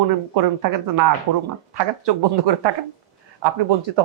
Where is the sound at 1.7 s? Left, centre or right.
Right.